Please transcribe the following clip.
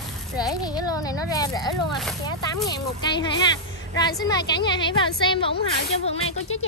Rễ thì cái lô này nó ra rễ luôn à, giá 8.000 một cây thôi ha. Rồi xin mời cả nhà hãy vào xem và ủng hộ cho vườn mai của Chích.